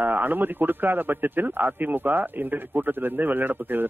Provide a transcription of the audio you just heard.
அனுமதி கொடுக்காத பட்சத்தில் அதிமுக இன்றைய கூட்டத்திலிருந்து வெளிநடப்பு செய்வதற்கு.